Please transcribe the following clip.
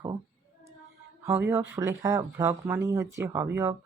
Hobby of Sulekha vlog মানেই হচ্ছে hobby of.